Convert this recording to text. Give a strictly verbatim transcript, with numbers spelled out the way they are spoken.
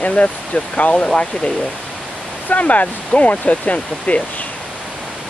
And let's just call it like it is. Somebody's going to attempt to fish.